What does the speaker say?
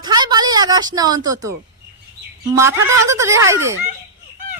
মাথায় বালি লাগাস না অন্তত, মাথাটা অন্তত রেহাই দে।